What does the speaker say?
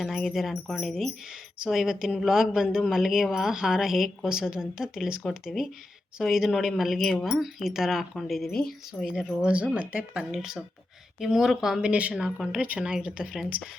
ಚೆನ್ನಾಗಿದ್ದೀರಾ ಅಂದ್ಕೊಂಡಿದ್ದೀನಿ. ಸೊ ಇವತ್ತಿನ ವ್ಲಾಗ್ ಬಂದು ಮಲ್ಲಿಗೆ ಹೂವು ಹಾರ ಹೇಗೆ ಕೋಸೋದು ಅಂತ ತಿಳಿಸ್ಕೊಡ್ತೀವಿ. ಸೊ ಇದು ನೋಡಿ, ಮಲ್ಲಿಗೆ ಹೂವು ಈ ಥರ ಹಾಕ್ಕೊಂಡಿದ್ದೀವಿ. ಸೊ ಇದು ರೋಸು ಮತ್ತು ಪನ್ನೀರ್ ಸೊಪ್ಪು, ಈ ಮೂರು ಕಾಂಬಿನೇಷನ್ ಹಾಕ್ಕೊಂಡ್ರೆ ಚೆನ್ನಾಗಿರುತ್ತೆ ಫ್ರೆಂಡ್ಸ್.